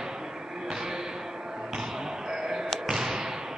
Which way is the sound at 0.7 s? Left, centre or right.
Centre.